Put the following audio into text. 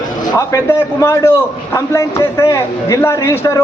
ఆ పెద్ద కుమారుడు కంప్లైంట్ చేస్తే జిల్లా రిజిస్టర్.